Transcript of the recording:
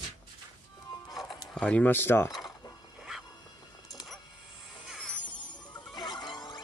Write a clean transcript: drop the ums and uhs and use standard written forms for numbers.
ありました。